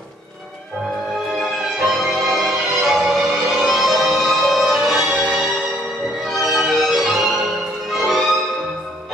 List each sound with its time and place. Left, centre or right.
1.4 s music: centre
6.5 s music: centre